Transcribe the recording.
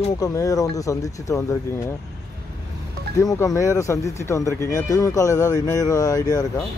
திமுக மேயரை வந்து சந்திச்சுட்டு வந்திருக்கீங்க. திமுக மேயரை சந்திச்சுட்டு வந்திருக்கீங்க. திமுக ஏதாவது இணையிற ஐடியா இருக்கா?